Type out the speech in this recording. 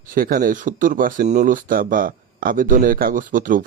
সেখানে 70% নুলস্তা বা আবেদনের কাগজপত্র।